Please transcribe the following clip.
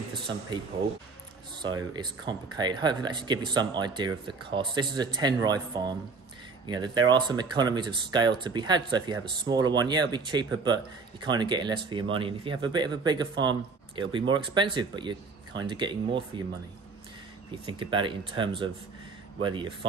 For some people, so it's complicated. Hopefully that should give you some idea of the cost. This is a 10 rai farm. You know, there are some economies of scale to be had. So if you have a smaller one, yeah, it'll be cheaper, but you're kind of getting less for your money. And if you have a bit of a bigger farm, it'll be more expensive, but you're kind of getting more for your money. If you think about it in terms of whether you're